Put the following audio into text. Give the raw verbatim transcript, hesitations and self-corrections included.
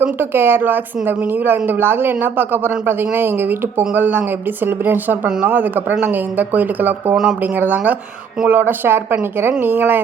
Welcome to KR vlogs. இந்த mini vlog, இந்த விலாகில் என்ன பார்க்க போகிறோன்னு பார்த்தீங்கன்னா, எங்கள் வீட்டு பொங்கல் நாங்கள் எப்படி செலிப்ரேஷன் பண்ணோம், அதுக்கப்புறம் நாங்கள் எந்த கோயிலுக்கெல்லாம் போனோம் அப்படிங்கிறதாங்க உங்களோட ஷேர் பண்ணிக்கிறேன். நீங்களாம்.